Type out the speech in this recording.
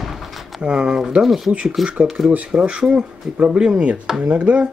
В данном случае крышка открылась хорошо и проблем нет. Но иногда